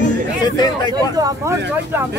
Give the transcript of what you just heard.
74. Soy tu amor, soy tu amor.